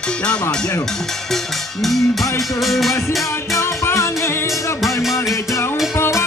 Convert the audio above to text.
क्या बात, जय हो। भाई तो वसिया जाऊं बानेर, भाई मारे जाऊं।